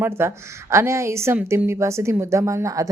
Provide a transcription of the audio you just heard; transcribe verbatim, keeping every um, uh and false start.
મળતા અને આ ઈસમ તેમની પાસેથી મુદ્દામાલના આધાર.